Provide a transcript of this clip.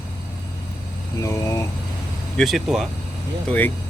No. Use it to ah. Yeah. To egg.